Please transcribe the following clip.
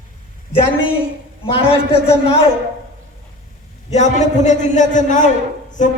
ज्यांनी महाराष्ट्राचं नाव, या आपल्या पुणे जिल्ह्याचं नाव.